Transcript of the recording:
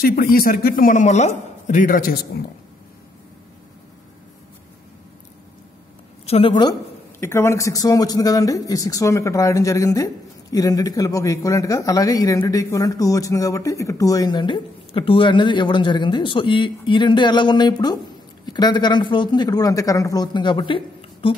So ఇప్పుడు ఈ సర్క్యూట్ను మనం మళ్ళీ రీడ్రా చేసుకుందాం. చూడండి, ఇప్పుడు ఇక్కడ మనకి 6 ఓమ్ వచ్చింది కదండి. ఈ 6 ఓమ్ ఇక్కడ రాయడం జరిగింది. ఈ రెండింటి కలిపి ఒక ఈక్వలెంట్గా, అలాగే ఈ రెండింటి ఈక్వలెంట్ 2 వచ్చింది కాబట్టి ఇక్కడ 2 అయిందండి. ఇక్కడ 2 అనేది ఇవ్వడం జరిగింది. సో ఈ రెండు ఎలా ఉన్నాయి, ఇప్పుడు ఇక్కడ ఎంత కరెంట్ ఫ్లో అవుతుంది, ఇక్కడ కూడా అంతే కరెంట్ ఫ్లో అవుతుంది కాబట్టి 2.